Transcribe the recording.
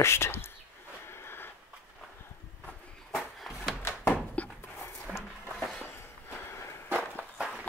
First.